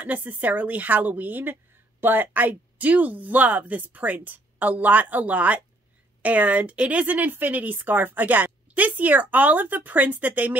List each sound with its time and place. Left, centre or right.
0.0 s speech: right